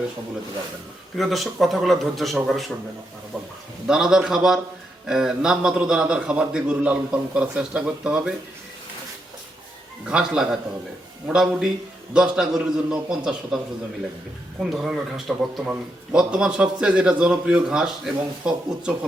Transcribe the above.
সফল হতে পারবেন না। প্রিয় দর্শক, কথাগুলো ধৈর্য সহকারে শুনবেন আপনারা। বলেন। দানাদার খাবার, নামমাত্র দানাদার খাবার দিয়ে গরু লালন পালন করার চেষ্টা করতে হবে। ঘাস লাগাতে হবে। মোটামুটি 10টা গরুর জন্য 50% জমি লাগবে। কোন ধরনের ঘাসটা বর্তমান? বর্তমান সবচেয়ে যেটা জনপ্রিয় ঘাস এবং উচ্চ।